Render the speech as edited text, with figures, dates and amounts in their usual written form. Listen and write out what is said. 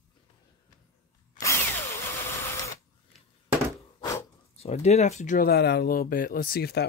So I did have to drill that out a little bit. Let's see if that